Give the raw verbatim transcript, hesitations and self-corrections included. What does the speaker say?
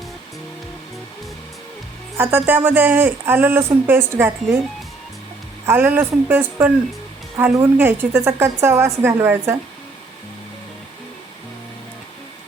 आता त्यामध्ये हे आलं लसूण पेस्ट घातली. आलं लसूण पेस्ट पण हलवून घ्यायची, त्याचा कच्चा वास घालवायचा.